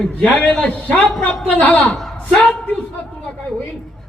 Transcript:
ज्या वेळेला शाप प्राप्त झाला, 7 दिवसात तुला काय होईल?